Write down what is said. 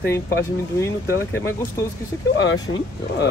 Tem pasta de amendoim e Nutella que é mais gostoso que isso aqui, eu acho, hein? Eu